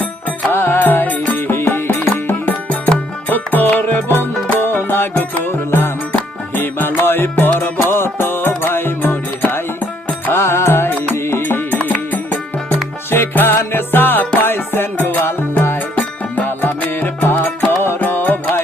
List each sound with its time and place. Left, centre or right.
0.0 s music: left
1.5 s music: left
2.5 s music: left
10.2 s music: left
11.9 s music: left
13.1 s music: left
14.9 s music: left
15.2 s music: left
16.0 s music: left
16.5 s music: left